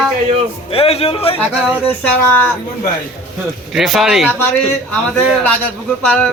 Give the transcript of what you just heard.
এখন আমাদের সারা referee. Referee আমাদের রাজারপুকুর পাড়ার।